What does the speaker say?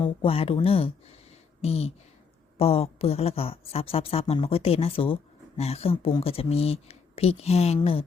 กวาดูเน่อ นี่ ปอกเปลือกแล้วก็สับๆๆ เหมือนมะเขือเทศนะสู นะ เครื่องปรุงก็จะมีพริกแห้งเน่อ